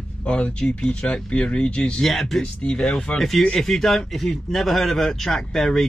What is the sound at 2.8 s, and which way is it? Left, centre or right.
A man's voice, centre.